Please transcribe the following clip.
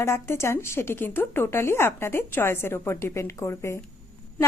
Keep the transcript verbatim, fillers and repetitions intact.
রাখতে চান সেটি কিন্তু টোটালি আপনাদের চয়েসের ওপর ডিপেন্ড করবে।